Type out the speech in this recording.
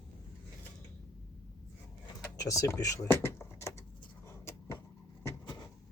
Часи пішли.